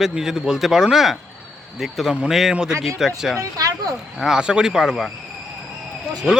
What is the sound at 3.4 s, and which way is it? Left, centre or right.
Speech, right.